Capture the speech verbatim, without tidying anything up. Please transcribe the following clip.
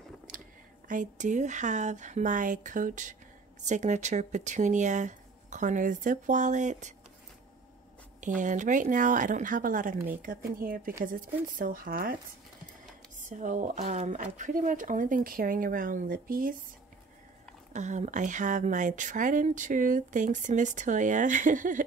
I do have my Coach Signature Petunia corner zip wallet. And right now I don't have a lot of makeup in here because it's been so hot. So um, I pretty much only been carrying around lippies. Um, I have my tried and true, thanks to Miss Toya.